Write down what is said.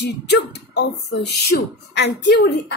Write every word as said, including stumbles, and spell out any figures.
She took off her shoe and threw it.